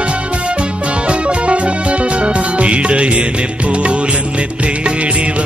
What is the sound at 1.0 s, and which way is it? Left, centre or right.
Music, right.